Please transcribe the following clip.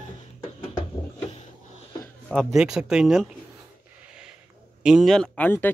आप देख सकते हैं इंजन अनटच।